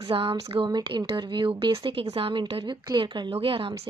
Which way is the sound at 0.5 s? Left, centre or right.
Right.